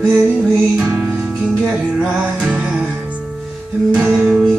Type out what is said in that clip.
Maybe we can get it right. And maybe we